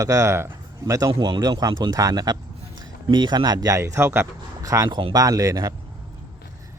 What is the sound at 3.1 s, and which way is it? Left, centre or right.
Speech, right.